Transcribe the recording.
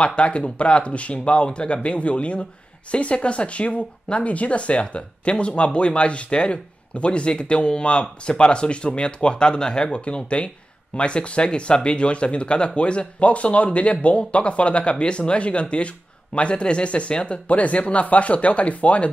Ataque de um prato, do chimbal, entrega bem o violino, sem ser cansativo, na medida certa. Temos uma boa imagem estéreo, não vou dizer que tem uma separação de instrumento cortada na régua, que não tem, mas você consegue saber de onde está vindo cada coisa. O palco sonoro dele é bom, toca fora da cabeça, não é gigantesco, mas é 360. Por exemplo, na faixa Hotel California,